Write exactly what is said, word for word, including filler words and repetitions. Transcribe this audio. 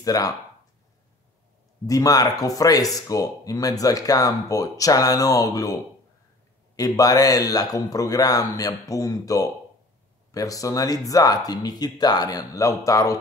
Di Marco fresco in mezzo al campo, Çalhanoğlu e Barella con programmi appunto personalizzati, Mkhitaryan, Lautaro.